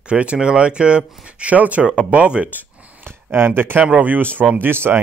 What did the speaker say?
creating like a shelter above it. And the camera views from this